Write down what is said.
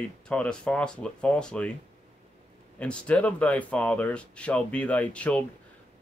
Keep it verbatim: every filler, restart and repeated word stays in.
Taught us falsely. Instead of thy fathers shall be thy children.